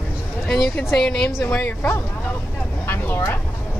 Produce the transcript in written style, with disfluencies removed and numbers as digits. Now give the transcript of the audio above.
And you can say your names and where you're from. I'm Laura.